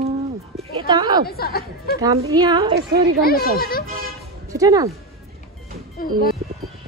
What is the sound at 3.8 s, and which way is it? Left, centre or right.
Toot, right.